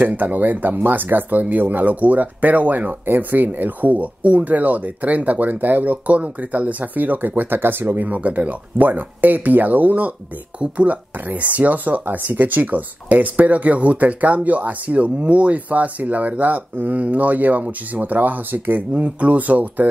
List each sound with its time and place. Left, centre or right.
0.0 s speech: right
10.6 s speech: right
11.1 s speech: right